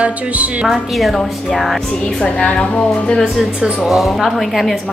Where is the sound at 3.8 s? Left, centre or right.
Centre.